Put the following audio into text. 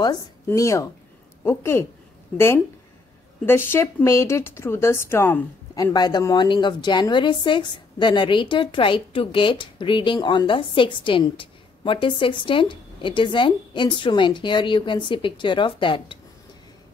Was near. Okay, then the ship made it through the storm, and by the morning of January 6, the narrator tried to get reading on the sextant. What is sextant? It is an instrument. Here you can see picture of that.